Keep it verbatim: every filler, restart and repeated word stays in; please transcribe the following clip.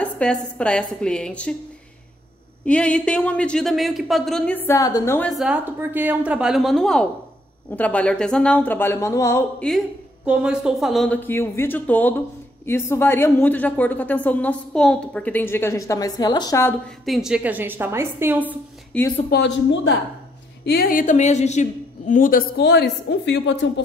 Peças para essa cliente. E aí tem uma medida meio que padronizada, não exato, porque é um trabalho manual, um trabalho artesanal, um trabalho manual, e como eu estou falando aqui o vídeo todo, isso varia muito de acordo com a tensão do nosso ponto, porque tem dia que a gente tá mais relaxado, tem dia que a gente tá mais tenso, e isso pode mudar. E aí também a gente muda as cores, um fio pode ser um pouco